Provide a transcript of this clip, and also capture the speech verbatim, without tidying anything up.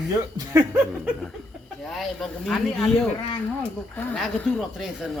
เยอะ ใช่มันก็มี อันนี้อัน เดียว นี้รางห้องลูกป้า แล้วก็ทุรอเทรสน.